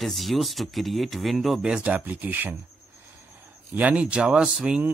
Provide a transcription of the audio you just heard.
Is used to create window based application. यानी जावा swing.